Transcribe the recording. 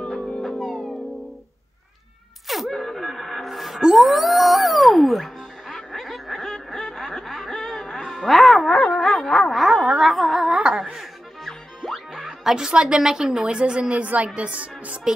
Ooh! I just like them making noises and there's like this speech.